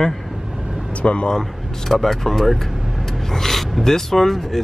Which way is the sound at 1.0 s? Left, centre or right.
Left.